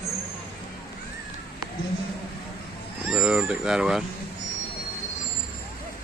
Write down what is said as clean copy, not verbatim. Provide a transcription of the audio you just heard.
Burada ördekler var.